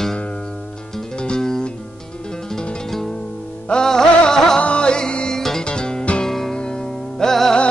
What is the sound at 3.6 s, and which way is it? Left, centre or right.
Music, centre.